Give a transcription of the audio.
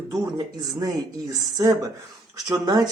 Дурня із неї і із себе, що наче.